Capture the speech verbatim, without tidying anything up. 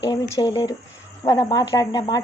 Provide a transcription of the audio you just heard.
ఏమీ చేయలేరు. మనం మాట్లాడిన మాట.